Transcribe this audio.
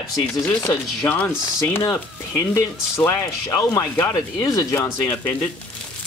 Is this a John Cena pendant slash... Oh my god, it is a John Cena pendant.